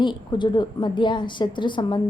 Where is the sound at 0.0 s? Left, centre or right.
Centre.